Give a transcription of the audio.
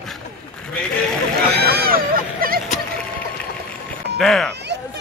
Reagan Geiger. Damn.